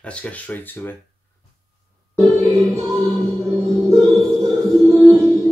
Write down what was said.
Let's get straight to it.